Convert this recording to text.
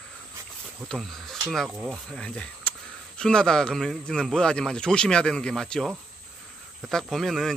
보통 순하고 이제 순하다 그러면 뭐 하지만 이제 조심해야 되는 게 맞죠. 딱 보면은.